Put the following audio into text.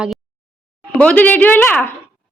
বৌদি রেডি হইলা?